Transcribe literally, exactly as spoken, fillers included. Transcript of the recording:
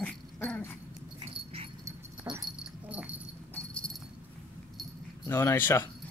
No, nice.